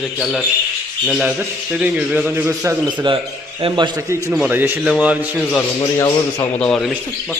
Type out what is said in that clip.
Yerler nelerdir? Dediğim gibi biraz önce gösterdim mesela en baştaki 2 numara yeşille mavi dişimiz vardı. Onların yavruları da salmada var demiştim. Bak.